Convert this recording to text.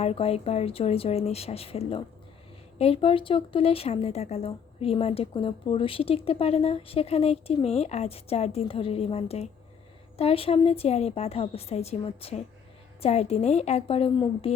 আর কয়েকবার জোরে জোরে নিঃশ্বাস ফেলল। এরপর চোখ তুলে সামনে তাকালো। রিমান্ডে কোনো পুরুষই টিকতে পারে না, সেখানে একটি মেয়ে আজ 4 দিন ধরে রিমান্ডে। তার সামনে চেয়ারে বাঁধা অবস্থায় ঝিমোচ্ছে। 4 দিনে একবারও মুখ দিয়ে।